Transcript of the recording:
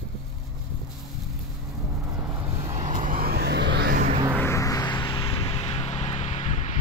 (no speech)